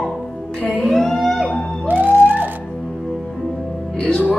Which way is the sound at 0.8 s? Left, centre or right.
Centre.